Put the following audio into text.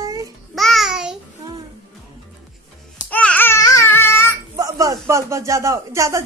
Bye. बस बस बस, ज्यादा ज्यादा।